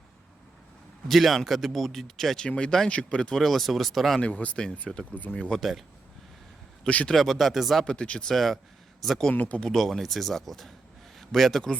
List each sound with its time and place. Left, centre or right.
1.0 s speech: centre
2.4 s speech: centre
3.3 s speech: centre
4.2 s speech: left
6.8 s speech: left
7.1 s speech: centre
7.9 s speech: left
8.3 s speech: centre
9.3 s speech: left
9.6 s a man's voice: centre